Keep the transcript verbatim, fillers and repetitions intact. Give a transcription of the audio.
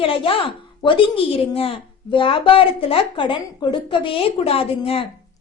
ஒதுங்கி இருங்க. வியாபாரத்துல கடன் கொடுக்கவே கூடாதுங்க.